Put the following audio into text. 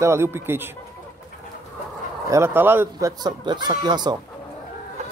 Ela ali, o piquete. Ela tá lá perto do saco de ração.